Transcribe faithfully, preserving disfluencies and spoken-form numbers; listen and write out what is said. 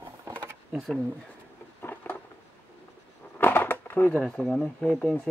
要するにトイザらスがね、閉店。